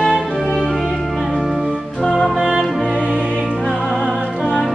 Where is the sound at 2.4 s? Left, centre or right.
Centre.